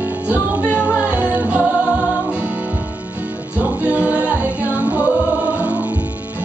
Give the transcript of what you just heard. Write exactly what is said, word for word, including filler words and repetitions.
I don't feel right at home. I don't feel like I'm home.